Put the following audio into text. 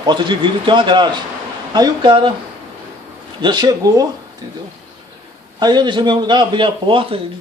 Porta de vidro tem uma grade. Aí o cara já chegou, entendeu? Aí eu deixei no mesmo lugar, abri a porta, ele